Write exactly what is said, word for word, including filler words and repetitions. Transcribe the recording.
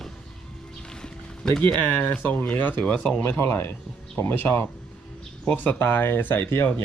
Nike Air ทรงนี้ก็ถือว่าทรงไม่เท่าไหร่ ผมไม่ชอบ พวกสไตล์ใส่เที่ยว